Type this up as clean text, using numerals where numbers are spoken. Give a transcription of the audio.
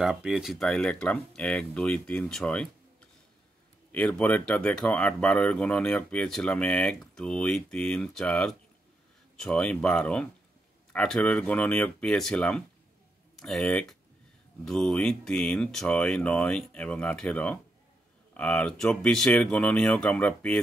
যা পেয়েছি তাই লিখলাম 1 2 3 6। এরপরেরটা দেখো 8 12 এর গুণনীয়ক পেয়েছিলাম 1 2 3 4 6 12। 18 এর গুণনীয়ক পেয়েছিলাম 1 2 3 6 9 এবং 18। আর 24-এর গুণনীয়ক আমরা পেয়ে।